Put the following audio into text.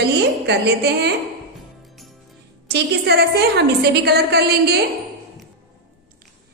चलिए कर लेते हैं। ठीक इस तरह से हम इसे भी कलर कर लेंगे।